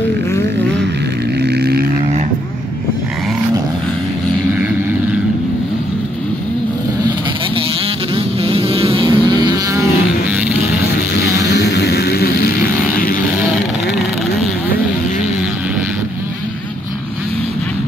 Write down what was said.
(no speech)